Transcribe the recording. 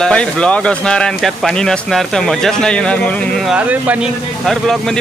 भाई, ब्लॉग असणार आणि त्यात पाणी नसणार तर मजाच नाही येणार, म्हणून अरे पाणी हर ब्लॉगमध्ये.